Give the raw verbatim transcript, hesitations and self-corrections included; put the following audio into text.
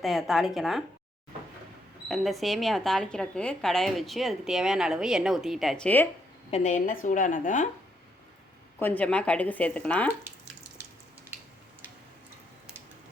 தாளிக்கலாம். இந்த சேமியாவை தாளிக்கிறதுக்கு கடாயை வச்சு அதுக்கு தேவையான அளவு எண்ணெய் ஊற்றிக்கிட்டாச்சு. இப்போ இந்த எண்ணெய் சூடானதும் கொஞ்சமாக கடுகு சேர்த்துக்கலாம்.